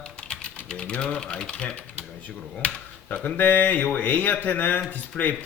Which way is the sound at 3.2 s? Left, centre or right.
Left.